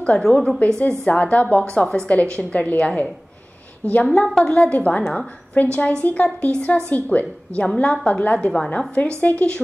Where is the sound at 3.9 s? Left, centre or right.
Left.